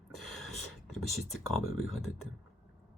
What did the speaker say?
Треба щось цікаве вигадати.